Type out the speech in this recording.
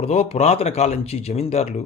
పురాతన కాలం నుంచి జమీందారులు.